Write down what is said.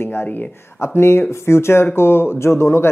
आ रही है। अपने फ्यूचर को जो दोनों का।